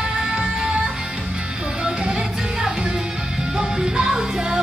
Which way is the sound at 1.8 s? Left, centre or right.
Centre.